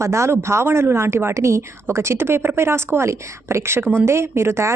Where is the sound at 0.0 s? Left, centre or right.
Right.